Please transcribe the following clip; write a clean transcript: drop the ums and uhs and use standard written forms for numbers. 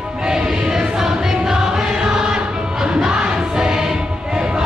Maybe there's something going on. I'm not insane. If